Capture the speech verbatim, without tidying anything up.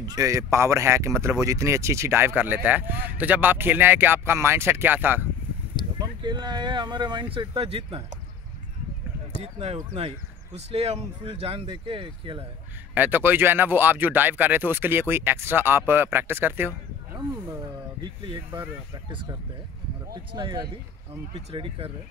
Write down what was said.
Power है कि मतलब वो जो इतनी अच्छी अच्छी डाइव कर लेता है। तो जब आप खेलने आए कि आपका माइंडसेट क्या था? जब हम खेलने आए, हमारा माइंड सेट था जीतना है, जीतना है उतना ही, इसलिए हम फुल जान दे के खेला है। तो कोई जो है ना वो आप जो डाइव कर रहे थे उसके लिए कोई एक्स्ट्रा आप प्रैक्टिस करते हो? हम वीकली एक बार प्रैक्टिस करते हैं। हमारा पिच नहीं है अभी, हम पिच रेडी कर रहे हैं।